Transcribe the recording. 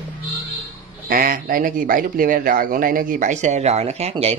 À, đây nó ghi 7WR, còn đây nó ghi 7CR, nó khác vậy.